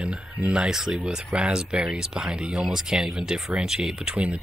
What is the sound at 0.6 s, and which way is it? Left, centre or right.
Speech, centre.